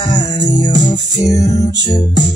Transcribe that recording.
Your future.